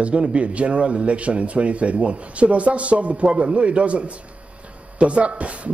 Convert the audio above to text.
There's going to be a general election in 2031. So does that solve the problem? No, it doesn't. Does that